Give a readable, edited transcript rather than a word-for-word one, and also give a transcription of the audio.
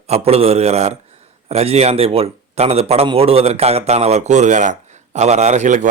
அப்பொழுது வருகிறார். ரஜினிகாந்தை போல் தனது படம் ஓடுவதற்காகத்தான் அவர் கூறுகிறார். அவர் அரசியலுக்கு.